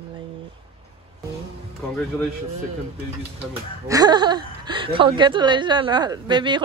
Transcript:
อะไรอย่างงี้ Congratulations, second baby is coming. Congratulations นะ baby.